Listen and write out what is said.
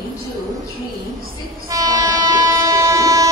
2, 3, 6, 5.